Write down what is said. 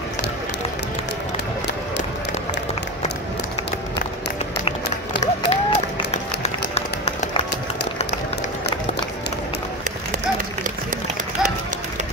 (no speech)